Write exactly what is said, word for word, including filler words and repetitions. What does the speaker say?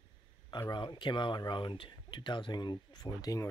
Around came out around two thousand fourteen or.